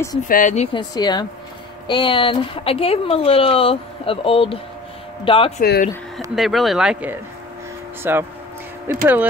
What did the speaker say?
Nice and fed, and you can see them. And I gave them a little of old dog food. They really like it. So we put a little.